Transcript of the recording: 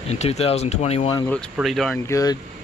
In 2021 looks pretty darn good.